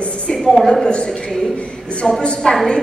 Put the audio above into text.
Si ces ponts-là peuvent se créer et si on peut se parler.